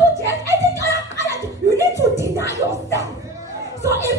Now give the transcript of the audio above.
UJesu ethi into yokuqala nje, you need to deny yourself. So if